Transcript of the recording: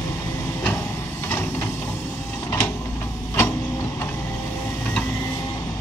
(no speech)